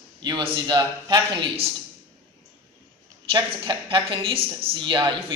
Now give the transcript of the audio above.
You will see the packing list. Check the packing list, see if